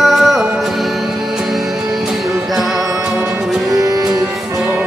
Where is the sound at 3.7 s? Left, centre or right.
Right.